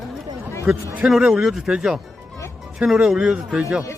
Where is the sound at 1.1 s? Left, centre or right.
Centre.